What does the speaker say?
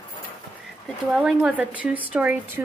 The dwelling was a two-story, two